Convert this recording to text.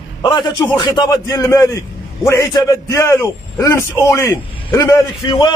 راه تتشوفوا الخطابات ديال الملك والعتابات ديالو للمسؤولين. الملك في.